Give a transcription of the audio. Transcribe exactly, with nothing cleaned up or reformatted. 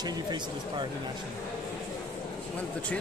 Changing face of this party nationally? Well, the change.